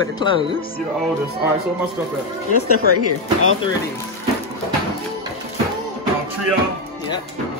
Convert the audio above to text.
The clothes. You're the oldest. All right, so where my stuff at? Your stuff right here. All three of these. Trio. Yep.